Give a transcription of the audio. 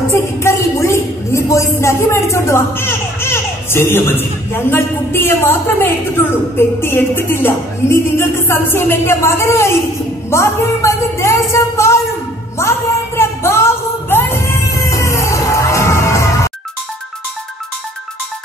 നിക്കറിൽ മുള്ളി, നീ പോയി സ്നഹി മേടിച്ചോണ്ട് വാ. ശരി അമ്മച്ചി. ഞങ്ങൾ കുട്ടിയെ മാത്രമേ എടുത്തിട്ടുള്ളൂ, പെട്ടി എടുത്തിട്ടില്ല. ഇനി നിങ്ങൾക്ക് സംശയം എന്റെ മകനെയായിരിക്കും. മഹിമതി ദേശം വാഴും മഹേന്ദ്ര ബാഹുബലി.